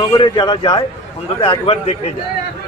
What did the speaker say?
নগরে যারা যায় অন্তত একবার দেখে যায়।